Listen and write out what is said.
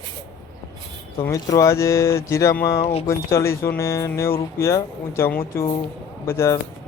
તો મિત્રો, આજે જીરામાં 3990 રૂપિયા ઊંચામાં ઊંચું બજાર.